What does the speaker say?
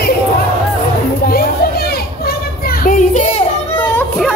네, 이제 또 귀한.